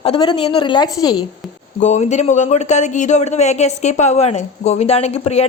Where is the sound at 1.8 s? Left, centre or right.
Left.